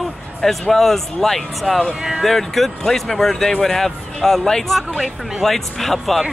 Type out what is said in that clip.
As well as lights. They're good placement where they would have lights. Walk away from it. Lights pop up.